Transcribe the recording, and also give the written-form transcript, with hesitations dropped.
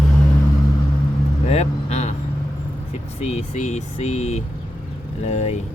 เว็บ14 ซีซี เลย